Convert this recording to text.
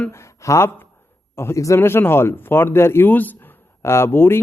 Half examination hall for their use, boarding.